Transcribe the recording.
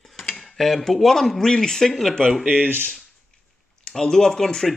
But what I'm really thinking about is, although I've gone for a